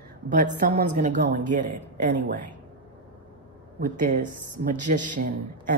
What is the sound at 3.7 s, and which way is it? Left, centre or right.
Speech, right.